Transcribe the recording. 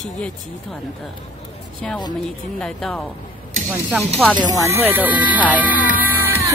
企业集团的。现在我们已经来到晚上跨年晚会的舞台。